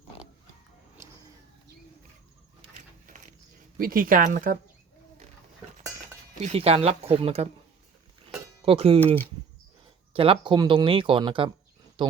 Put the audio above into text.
วิธีการนะครับ วิธีการรับคมนะครับ ก็คือ จะรับคมตรงนี้ก่อนนะครับ ตรง